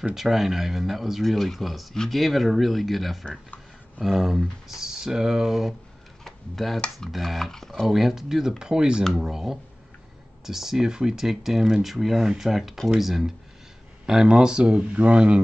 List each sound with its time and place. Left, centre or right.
0.1 s speech: centre
6.2 s tick-tock: centre
7.1 s speech: centre
7.8 s speech: centre; by 15.4 s right